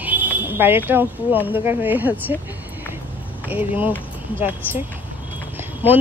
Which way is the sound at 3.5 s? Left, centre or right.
Centre.